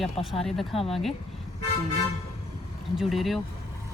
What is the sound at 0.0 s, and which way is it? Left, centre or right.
Speech, centre.